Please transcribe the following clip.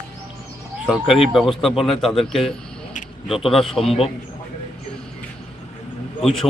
সরকারি ব্যবস্থাপনায় তাদেরকে যতটা সম্ভব ওই।